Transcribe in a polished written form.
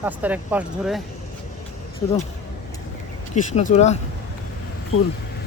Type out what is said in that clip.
রাস্তার এক পাশ ধরে শুধু কৃষ্ণচূড়া ফুল।